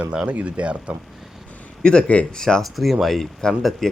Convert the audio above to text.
എന്നാണ് ഇതിന്റെ അർത്ഥം. ഇതൊക്കെ ശാസ്ത്രീയമായി കണ്ടെത്തിയ.